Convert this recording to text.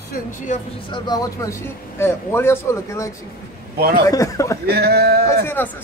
Shouldn't she have she said, but watch man, she all your so looking like she Burn up. Yeah. I say that's.